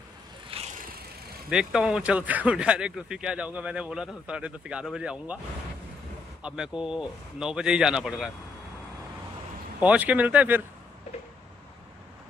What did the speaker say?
देखता हूँ, चलता हूँ डायरेक्ट उसी क्या जाऊँगा। मैंने बोला था 10:30 11 बजे आऊँगा, अब मेरे को 9 बजे ही जाना पड़ रहा है। पहुँच के मिलते हैं फिर।